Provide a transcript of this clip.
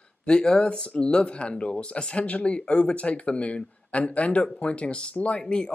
The Earth's love handles essentially overtake the moon and end up pointing slightly